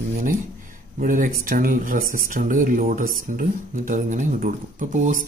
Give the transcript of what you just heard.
ഇങ്ങനെ ഇവിടെ ഒരു എക്സ്റ്റേണൽ റെസിസ്റ്റർ ഉണ്ട്, ഒരു ലോഡ് റെസിസ്റ്റർ ഉണ്ട്. എന്നിട്ട് അതിങ്ങനെ ഇങ്ങോട്ട് കൊടുക്കും. ഇപ്പോൾ പോസിറ്റീവ്.